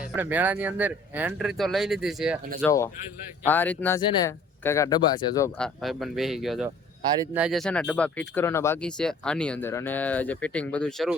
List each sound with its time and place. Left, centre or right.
0.0 s speech: centre
2.6 s speech: centre